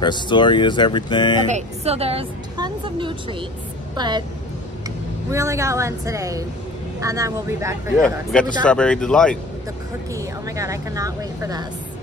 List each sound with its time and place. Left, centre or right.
0.0 s speech: centre
1.5 s a woman's voice: right
5.3 s speech: centre
8.0 s speech: centre
10.1 s speech: centre